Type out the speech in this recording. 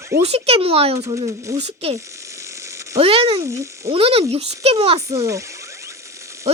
50개 모아요, 저는. 50개. 원래는 오늘은 60개 모았어요.